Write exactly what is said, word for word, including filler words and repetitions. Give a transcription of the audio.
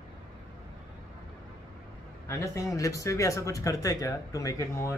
I just thinking lips पे भी ऐसा कुछ करते हैं क्या to make it more.